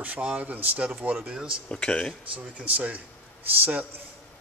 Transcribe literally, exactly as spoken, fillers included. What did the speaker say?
Five instead of what it is. Okay. So we can say set.